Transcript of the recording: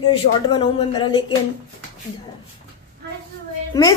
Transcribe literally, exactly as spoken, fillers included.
Short बनाऊँ मैं मेरा, लेकिन मैं।